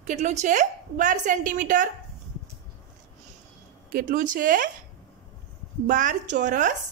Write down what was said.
કેટલું છે? 12 સેન્ટીમીટર. કેટલું છે? 12 ચોરસ.